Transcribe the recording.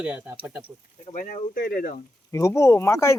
आता पटापट. उठायले जाऊन. हो बो माका.